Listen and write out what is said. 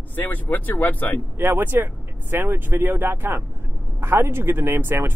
Sandwich, what's your website? Yeah, what's your sandwichvideo.com. How did you get the name Sandwich